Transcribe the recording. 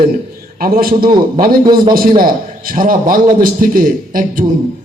আমরা শুধু মানিকগঞ্জবাসী না, সারা বাংলাদেশ থেকে একজন।